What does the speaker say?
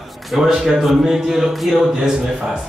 Eu acho que atualmente ir ao UDS não é fácil.